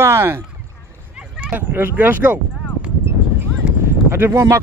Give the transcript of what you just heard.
Line. Let's go. I just want my